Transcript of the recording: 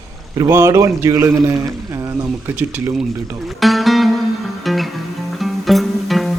ഒരുപാട് വഞ്ചികൾ ഇങ്ങനെ നമുക്ക് ചുറ്റിലും ഉണ്ട് കേട്ടോ.